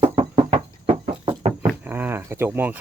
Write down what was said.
กระจกมอง